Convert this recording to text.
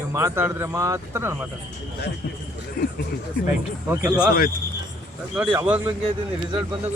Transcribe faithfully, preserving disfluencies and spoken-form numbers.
ನೀವು ಮಾತಾಡಿದ್ರೆ ಮಾತ್ರ ನಾನು ಮಾತಾಡ್ತೀನಿ. ಅಲ್ವಾ? ನೋಡಿ, ಯಾವಾಗಲೂ ಹಿಂಗೆ ಇದ್ದೀನಿ. ರಿಸಲ್ಟ್ ಬಂದಾಗ.